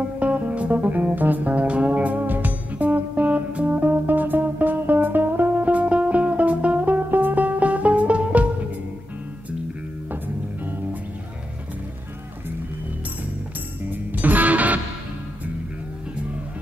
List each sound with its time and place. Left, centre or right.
0.2 s music: right
10.1 s music: right
13.8 s music: right